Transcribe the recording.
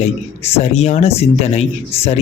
சரியான சிந்தனை.